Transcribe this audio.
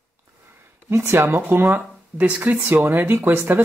Iniziamo con una descrizione di questa